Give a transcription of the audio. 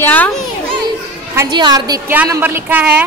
क्या? हाँ जी हार्दिक, क्या नंबर लिखा है?